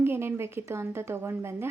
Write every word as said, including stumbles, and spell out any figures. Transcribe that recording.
ಏನೇನು ಬೇಕಿತ್ತು ಅಂತ ತೊಗೊಂಡು ಬಂದೆ.